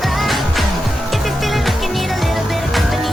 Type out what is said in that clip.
If you're feeling like you need a little bit of company.